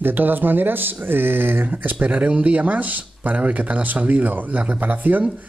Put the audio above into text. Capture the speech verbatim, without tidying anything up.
De todas maneras, eh, esperaré un día más para ver qué tal ha salido la reparación.